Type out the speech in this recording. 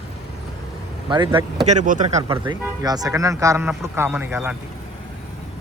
మరి దగ్గర పోతేనే కనపడతాయి. ఇక second hand car అన్నప్పుడు కామన్ ఇక అలాంటి.